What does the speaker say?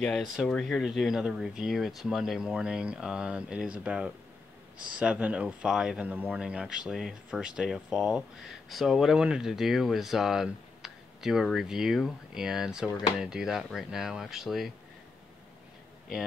Guys, so we're here to do another review. It's Monday morning. It is about 7:05 in the morning, actually, first day of fall. So what I wanted to do was do a review, and so we're going to do that right now, actually.